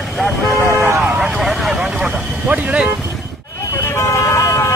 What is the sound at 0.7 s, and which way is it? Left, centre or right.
Speech, right.